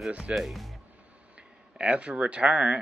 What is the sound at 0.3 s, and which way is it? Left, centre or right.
Speech, centre.